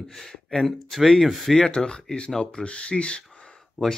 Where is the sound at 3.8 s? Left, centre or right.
Centre.